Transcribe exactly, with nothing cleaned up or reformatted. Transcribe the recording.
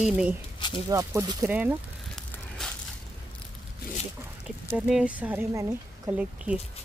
नहीं, ये जो आपको दिख रहे हैं ना, ये देखो कितने सारे मैंने कलेक्ट किए।